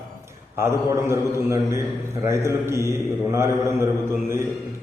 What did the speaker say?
ఆదుకోవడం జరుగుతుందండి. రైతులకి రుణాలు ఇవ్వడం జరుగుతుంది.